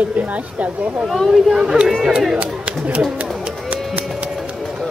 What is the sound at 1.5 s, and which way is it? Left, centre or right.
Speech, centre.